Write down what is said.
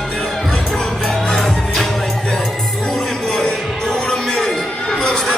Why you throwing bad guys in the air like that? Who them boys? Who them is? Who else that?